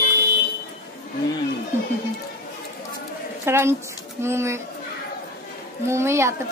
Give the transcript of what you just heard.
Crunch मुंह में ही आता।